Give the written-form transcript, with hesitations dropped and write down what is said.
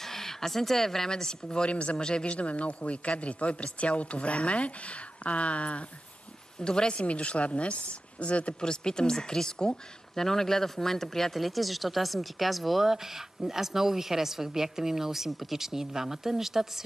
Асенце, е време да си поговорим за мъже. Виждаме много хубави кадри твои през цялото време. Добре си ми дошла днес, за да те поразпитам за Криско. Дано не гледа в момента приятелите, защото аз съм ти казвала, аз много ви харесвах, бяхте ми много симпатични и двамата. Нещата се